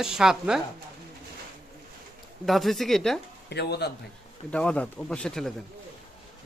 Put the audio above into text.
7 না? দাঁত হয়েছে কি এটা? এটা ওদাত ভাই। এটা অদাঁত, ওপাশে ঠেলে দেন।